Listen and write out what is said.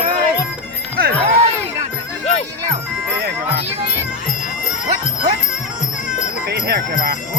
เฮ้ย นั่นน่ะ อีกแล้ว อีกแล้ว เตะแฮงใช่ปะ อีก อีก เฮ้ย เฮ้ย เตะแฮงใช่ปะ